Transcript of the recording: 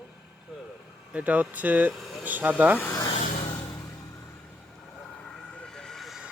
এটা হচ্ছে সাদা।